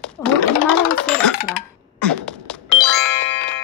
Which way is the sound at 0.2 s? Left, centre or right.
Centre.